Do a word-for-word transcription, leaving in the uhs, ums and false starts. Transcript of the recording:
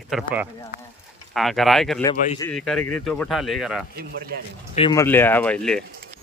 तरफा। हाँ कराए कर ले भाई, इसी कारीगरी तो बैठा ले करा। ट्रिमर ले आया भाई ले।